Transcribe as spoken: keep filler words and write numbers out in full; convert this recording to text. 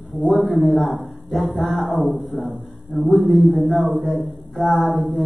Working it out. That's our overflow. And we need to know that God is in.